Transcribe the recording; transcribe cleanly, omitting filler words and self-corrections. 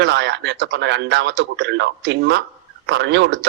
നേരത്തെ പറഞ്ഞ രണ്ടാമത്തെ കൂട്ടരുണ്ടാവും. തിന്മ പറഞ്ഞു കൊടുത്ത.